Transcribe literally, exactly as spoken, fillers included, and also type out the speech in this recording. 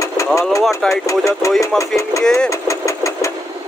हलवा tight हो जात होई मशीन के।